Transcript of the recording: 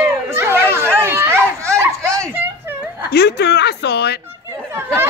Let's go, Ace, Ace, Ace, Ace, Ace. You threw, I saw it.